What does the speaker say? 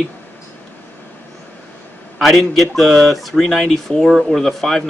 I didn't get the 394 or the 5.